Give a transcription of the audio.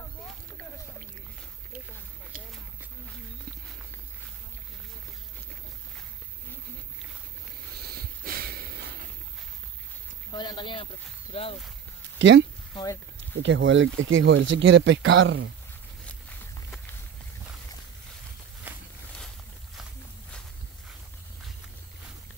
Joel anda bien apresurado. ¿Quién? Joel. Es que Joel se quiere pescar.